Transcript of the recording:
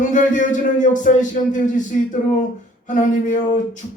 연결되어지는 역사의 시간 되어질 수 있도록 하나님이여.